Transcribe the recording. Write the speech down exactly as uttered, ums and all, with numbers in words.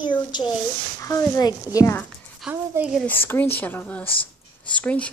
You, Jake. How did they, yeah. How did they get a screenshot of us? Screenshot.